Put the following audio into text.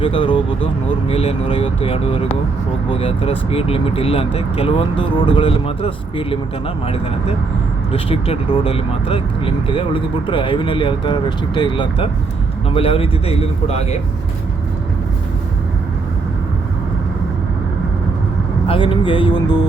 ಬೇಕಾದ್ರೆ ಹೋಗ್ಬೋದು, 100 ಮೇಲೆ 150 2ವರೆಗೂ ಹೋಗ್ಬೋದು. ಯಾವ ಥರ ಸ್ಪೀಡ್ ಲಿಮಿಟ್ ಇಲ್ಲ ಅಂತೆ. ಕೆಲವೊಂದು ರೋಡ್ಗಳಲ್ಲಿ ಮಾತ್ರ ಸ್ಪೀಡ್ ಲಿಮಿಟನ್ನು ಮಾಡಿದ್ದಾನಂತೆ. ರಿಸ್ಟ್ರಿಕ್ಟೆಡ್ ರೋಡಲ್ಲಿ ಮಾತ್ರ ಲಿಮಿಟ್ ಇದೆ. ಉಳಿದು ಬಿಟ್ಟರೆ ಹೈವೇನಲ್ಲಿ ಯಾವ ಥರ ರೆಸ್ಟ್ರಿಕ್ಟೆಡ್ ಇಲ್ಲ ಅಂತ. ನಮ್ಮಲ್ಲಿ ಯಾವ ರೀತಿ ಇದೆ ಇಲ್ಲಿನೂ ಕೂಡ ಹಾಗೆ. ಹಾಗೆ ನಿಮಗೆ ಈ ಒಂದು.